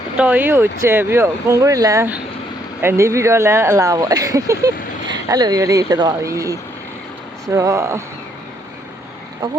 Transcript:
တော်ကြီးကိုကျယ်ပြီးတော့ကွန်ကရစ်လမ်းနေပြီးတော့လမ်းအလားပေါ့အဲ့လိုမျိုးလေးဖြစ်သွားပြီဆိုတော့။